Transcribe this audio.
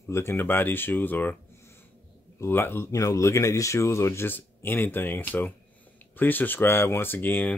looking to buy these shoes or, you know, looking at these shoes or just anything. So please subscribe once again.